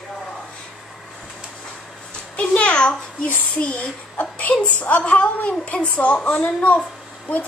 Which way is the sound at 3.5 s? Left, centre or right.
Left.